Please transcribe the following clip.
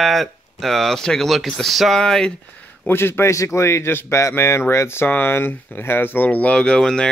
Let's take a look at the side, which is basically just Batman Red Sun. It has the little logo in there.